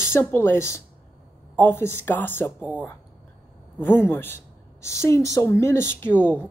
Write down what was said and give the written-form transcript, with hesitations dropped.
Simple as office gossip or rumors seem so minuscule.